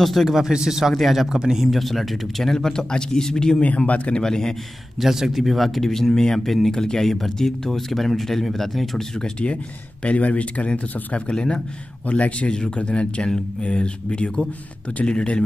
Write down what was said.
दोस्तों, एक बार फिर से स्वागत है आज आपका अपने him jobs alert YouTube channel पर। तो आज की इस वीडियो में हम बात करने वाले हैं जल शक्ति विभाग के डिवीजन में यहाँ पे निकल के आई है भर्ती, तो उसके बारे में डिटेल में बताते हैं। छोटी सी रिक्वेस्ट ये है, पहली बार विजिट कर रहे हैं तो सब्सक्राइब कर लेना और लाइक शेयर जरूर कर देना चैनल वीडियो को। तो चलिए डिटेल में।